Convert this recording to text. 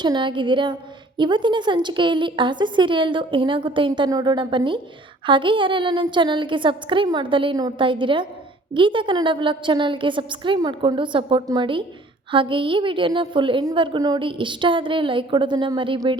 ಚೆನ್ನಾಗಿದ್ದೀರಾ? ಇವತ್ತಿನ ಸಂಚಿಕೆಯಲ್ಲಿ ಆಸೆ ಸೀರಿಯಲ್ದು ಏನಾಗುತ್ತೆ ಅಂತ ನೋಡೋಣ ಬನ್ನಿ. ಹಾಗೆ ಯಾರೆಲ್ಲ ನನ್ನ ಚಾನಲ್ಗೆ ಸಬ್ಸ್ಕ್ರೈಬ್ ಮಾಡ್ದಲೇ ನೋಡ್ತಾ ಇದ್ದೀರಾ, ಗೀತಾ ಕನ್ನಡ ವ್ಲಾಗ್ ಚಾನಲ್ಗೆ ಸಬ್ಸ್ಕ್ರೈಬ್ ಮಾಡಿಕೊಂಡು ಸಪೋರ್ಟ್ ಮಾಡಿ. ಹಾಗೆ ಈ ವಿಡಿಯೋನ ಫುಲ್ ಎಂಡ್ವರೆಗೂ ನೋಡಿ, ಇಷ್ಟ ಆದರೆ ಲೈಕ್ ಕೊಡೋದನ್ನು ಮರಿಬೇಡಿ.